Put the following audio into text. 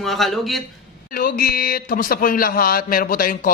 Mga kalugit. Lugit, kamusta po yung lahat? Meron po tayong